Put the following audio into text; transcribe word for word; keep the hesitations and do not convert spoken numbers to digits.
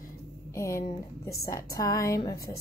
in the set time and for the